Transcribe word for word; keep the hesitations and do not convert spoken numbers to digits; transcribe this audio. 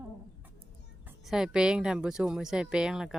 ใส่แป้งท่านผู้ชมใส่แป้งแล้วก็